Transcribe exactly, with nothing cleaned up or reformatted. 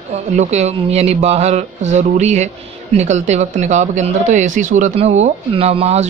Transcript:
लोग यानी बाहर ज़रूरी है निकलते वक्त निकाब के अंदर, तो ऐसी सूरत में वो नमाज।